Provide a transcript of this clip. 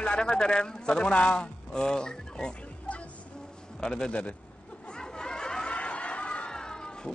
La revedere! Să rămână! La revedere!